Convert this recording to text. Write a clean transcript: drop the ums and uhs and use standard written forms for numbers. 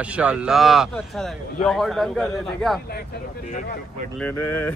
माशाअल्लाह। ये hall done कर देते क्या? पगले ने।